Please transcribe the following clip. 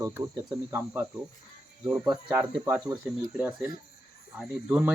होतो, त्याचं मी काम पाहतो. जवळपास 4 ते 5 वर्ष मी इकडे असेल आणि 2 महिने.